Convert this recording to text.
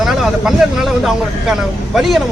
அதனால அதை பண்ணதுனால வந்து அவங்களுக்கான வழியை நம்ம.